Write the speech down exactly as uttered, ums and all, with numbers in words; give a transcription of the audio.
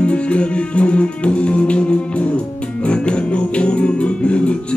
Got me feeling better than now. I got no vulnerability.